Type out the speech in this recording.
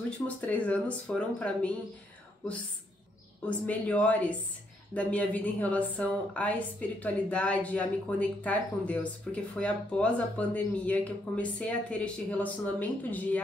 Os últimos 3 anos foram para mim os melhores da minha vida em relação à espiritualidade, a me conectar com Deus, porque foi após a pandemia que eu comecei a ter este relacionamento